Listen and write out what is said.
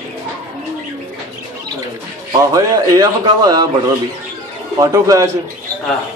آہو، ایہہ AF کاہدا آیا بٹن وی؟ Auto flash. ہاں۔